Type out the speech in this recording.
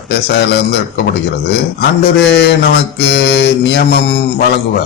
ஏசாயாவிலிருந்து எடுக்கப்படுகிறது. ஆண்டவரே நமக்கு நியமம் வழங்குவார்.